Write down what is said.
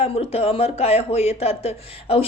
अमृत अमर काय होय यथार्थ.